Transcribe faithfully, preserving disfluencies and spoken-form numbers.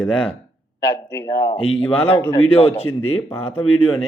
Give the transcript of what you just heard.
కదా! అది. ఆ! ఇ- ఇవాళ ఒక ఎగ్జాక్ట్‌లీ అది వీడియో మాట. వచ్చింది. పాత వీడియోనే.